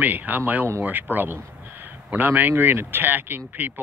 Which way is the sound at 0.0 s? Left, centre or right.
Right.